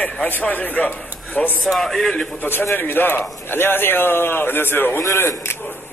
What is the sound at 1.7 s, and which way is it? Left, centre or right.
Speech, centre.